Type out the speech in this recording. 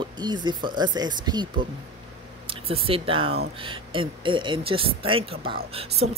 Easy for us as people to sit down and just think about.